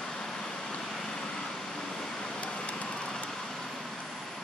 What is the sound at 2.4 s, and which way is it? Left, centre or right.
Vehicle, left.